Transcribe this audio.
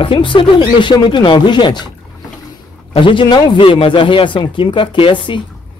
Aqui não precisa mexer muito não, viu, gente? A gente não vê, mas a reação química aquece.